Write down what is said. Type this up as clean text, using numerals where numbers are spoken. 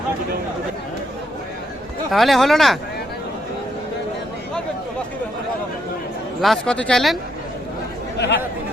তাহলে হলো না? লাস্ট কত চাইলেন?